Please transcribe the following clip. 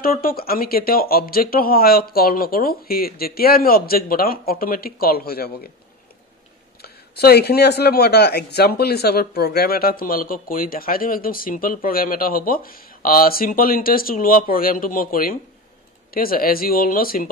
কনষ্ট্ৰাক্টৰটোক আমি কেতিয়াও অবজেক্টৰ সহায়ত কল নকৰোঁ। সি যেতিয়া আমি অবজেক্ট বনাম, অট'মেটিক কল হৈ যাবগৈ। চ' এইখিনি আছিলে। মই এটা এক্সাম্পল হিচাপত প্ৰগ্ৰেম এটা তোমালোকক কৰি দেখাই দিম। একদম চিম্পল প্ৰগ্ৰেম এটা হ'ব। চিম্পল ইণ্টাৰেষ্ট লোৱা প্ৰগ্ৰেমটো মই কৰিম, ঠিক আছে? As you all know, simple.